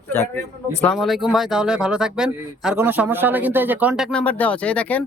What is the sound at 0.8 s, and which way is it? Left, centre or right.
Speech, centre.